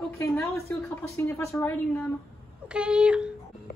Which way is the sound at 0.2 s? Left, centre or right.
Centre.